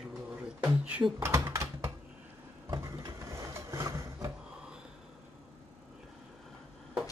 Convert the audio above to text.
Воротничок.